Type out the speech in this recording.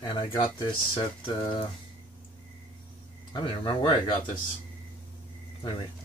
And I got this at, I don't even remember where I got this. Anyway,